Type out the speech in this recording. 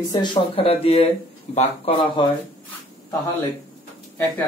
নিচের সংখ্যাটা দিয়ে ভাগ করা হয়, তাহলে একটা।